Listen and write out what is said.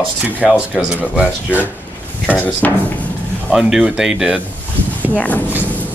Lost two cows because of it last year, trying to undo what they did. Yeah.